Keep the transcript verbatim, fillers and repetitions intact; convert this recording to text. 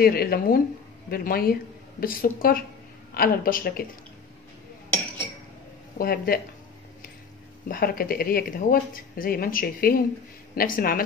الليمون بالمية بالسكر على البشرة كده، وهبدأ بحركة دائريه كده اهوت زي ما أنتم شايفين، نفس ما عملت.